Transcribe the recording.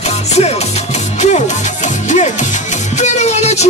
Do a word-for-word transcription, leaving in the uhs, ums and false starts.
سه، دو، یک، برو بالا.